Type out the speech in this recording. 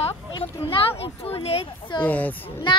Now it's too late, so Yes. Now.